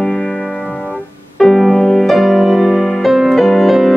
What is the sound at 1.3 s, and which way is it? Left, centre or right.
Music, centre.